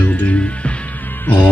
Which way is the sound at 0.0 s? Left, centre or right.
Left.